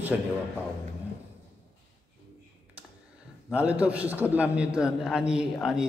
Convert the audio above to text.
Nie łapałem, nie? No ale to wszystko dla mnie ten, ani